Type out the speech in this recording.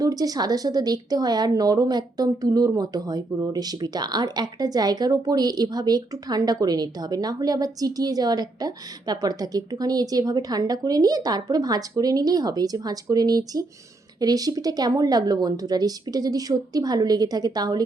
যে সাদা সাদা দেখতে হয় আর নরম একদম তুলোর মতো হয় পুরো রেসিপিটা। আর একটা জায়গার ওপরে এভাবে একটু ঠান্ডা করে নিতে হবে, না হলে আবার চিটিয়ে যাওয়ার একটা ব্যাপার থাকে। একটুখানি এই যে এভাবে ঠান্ডা করে নিয়ে তারপরে ভাঁজ করে নিলেই হবে। এই যে ভাঁজ করে নিয়েছি। রেসিপিটা কেমন লাগলো বন্ধুরা? রেসিপিটা যদি সত্যি ভালো লেগে থাকে তাহলে